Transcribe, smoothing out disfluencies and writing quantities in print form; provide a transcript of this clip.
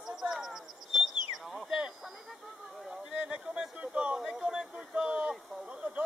Nekomentuj to, nekomentuj to! No to.